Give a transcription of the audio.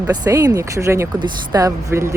Басейн, якщо Женя кудись встав.